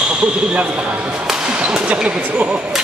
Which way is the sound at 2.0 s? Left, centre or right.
Right.